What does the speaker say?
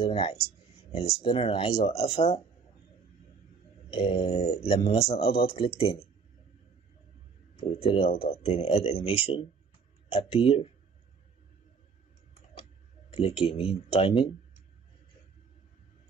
ما أنا عايز. يعني ال spinner أنا عايز اوقفها لما مثلا اضغط click تاني، فبالتالي لو اضغط تاني add animation appear، click يمين timing.